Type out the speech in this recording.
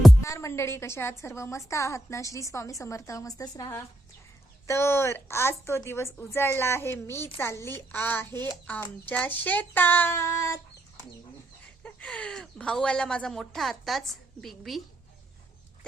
नमस्कार मंडळी, कशा आहात सर्व? मस्त आहात ना? श्री स्वामी समर्थ. मस्तच राहा. तर आज तो दिवस उजाडला आहे. मी चालली आहे आमच्या शेतात. भाऊ आला माझा मोठा आत्ताच, बिग बी.